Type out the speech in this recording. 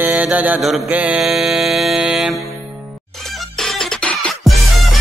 जय दुर्गे।